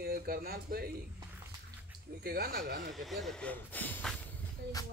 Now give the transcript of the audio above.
El carnal, pues, y el que gana, gana, el que pierde, pierde.